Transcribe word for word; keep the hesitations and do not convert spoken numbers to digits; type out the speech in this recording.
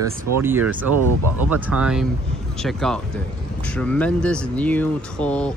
forty years old, but over time, check out the tremendous new tall.